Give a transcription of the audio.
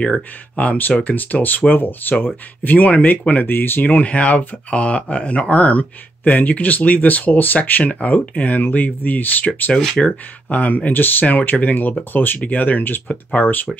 Here, so it can still swivel. So if you want to make one of these and you don't have an arm, then you can just leave this whole section out and leave these strips out here, and just sandwich everything a little bit closer together and just put the power switch.